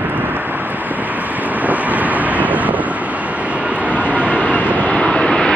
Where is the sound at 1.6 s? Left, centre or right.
Right.